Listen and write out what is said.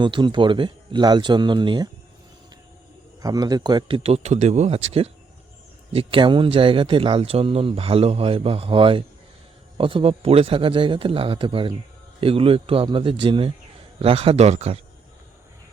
নতুন পর্বে লাল চন্দন নিয়ে আপনাদের কয়েকটি তথ্য দেব আজকের, যে কেমন জায়গাতে লাল চন্দন ভালো হয় বা হয়, অথবা পড়ে থাকা জায়গাতে লাগাতে পারেন, এগুলো একটু আপনাদের জেনে রাখা দরকার।